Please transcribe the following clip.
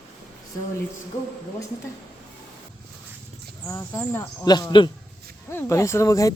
So let's go. Gawas na ta. Ah, sana. Lah, dul. Parehas na mag-height.